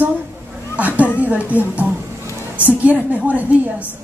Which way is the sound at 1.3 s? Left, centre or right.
Right.